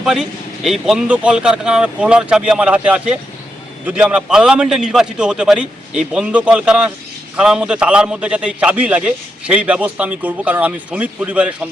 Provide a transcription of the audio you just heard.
পারি, এই বন্ধ কলকারখানার খোলার চাবি আমার হাতে আছে। যদি আমরা পার্লামেন্টে নির্বাচিত হতে পারি, এই বন্ধ কলকারখানার মধ্যে তালার মধ্যে যাতে এই চাবি লাগে সেই ব্যবস্থা আমি করব, কারণ আমি শ্রমিক পরিবারের সন্তান।